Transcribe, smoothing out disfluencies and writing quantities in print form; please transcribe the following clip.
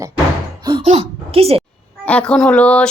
কিসে এখন হলো।